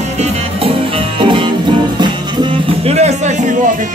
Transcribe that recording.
Do that sexy walk.